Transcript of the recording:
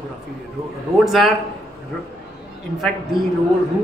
Roads are, in fact, the route.